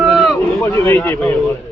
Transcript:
પછી વહી જાય ભાઈ.